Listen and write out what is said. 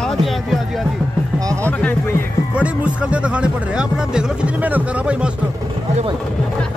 हाँ जी हाँ जी हाँ जी हाँ जी हाँ हाँ, बड़ी मुश्किल से दिखाने पड़ रहे हैं अपना, देख लो कितनी मेहनत कर रहा भाई मास्टर। आगे भाई।